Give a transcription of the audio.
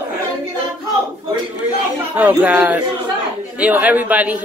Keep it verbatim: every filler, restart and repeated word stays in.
Oh God. Yo, everybody.